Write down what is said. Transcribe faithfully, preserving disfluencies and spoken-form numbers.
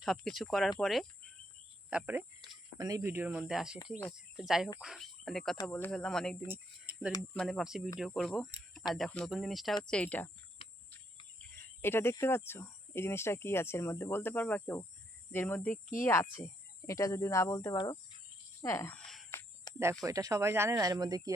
সব কিছু করার পরে তারপরে মানে এই ভিডিওর মধ্যে আসে, ঠিক আছে। তো যাই হোক, অনেক কথা বলে ফেললাম, অনেক দিন ধরে মানে ভাবছি ভিডিও করব। আর দেখো নতুন জিনিসটা হচ্ছে এইটা, এটা দেখতে পাচ্ছ? এই জিনিসটা কি আছে এর মধ্যে বলতে পারবা কেউ যে এর মধ্যে কি আছে? এটা যদি না বলতে পারো, হ্যাঁ দেখো এটা সবাই জানে না এর মধ্যে কি।